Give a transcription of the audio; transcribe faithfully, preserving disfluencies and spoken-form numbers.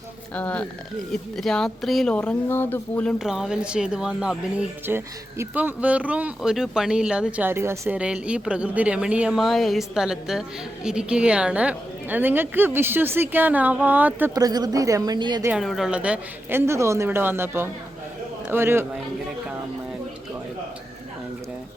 ആ, ഇത് രാത്രിയിൽ ഉറങ്ങാതെ പോലും ട്രാവൽ ചെയ്ത് വന്ന് അഭിനയിച്ച് ഇപ്പം വെറും ഒരു പണിയില്ലാതെ ചാരുകസേരയിൽ ഈ പ്രകൃതി രമണീയമായ ഈ സ്ഥലത്ത് ഇരിക്കുകയാണ്. നിങ്ങൾക്ക് വിശ്വസിക്കാനാവാത്ത പ്രകൃതി രമണീയതയാണ് ഇവിടെ ഉള്ളത്. എന്ത് തോന്നുന്നു ഇവിടെ വന്നപ്പം? ഒരു ഭയങ്കര calm and quiet, ഭയങ്കര.